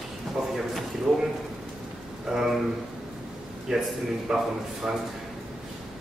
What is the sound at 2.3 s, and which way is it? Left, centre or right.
Speech, centre.